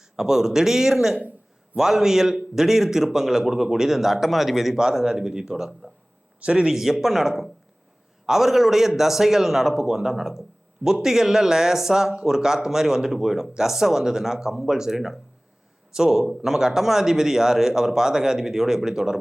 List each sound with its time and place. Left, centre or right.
0.0 s a man's voice: centre
6.4 s speech: right
6.7 s a man's voice: centre